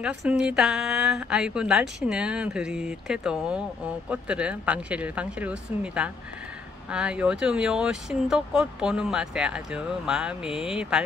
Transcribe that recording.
반갑습니다. 아이고, 날씨는 흐릿해도 꽃들은 방실방실 웃습니다. 아, 요즘 요 신도꽃 보는 맛에 아주 마음이